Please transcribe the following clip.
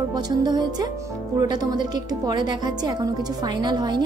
পছন্দ হয়েছে। পুরোটা তোমাদেরকে একটু পরে দেখাচ্ছি, এখনো কিছু ফাইনাল হয়নি।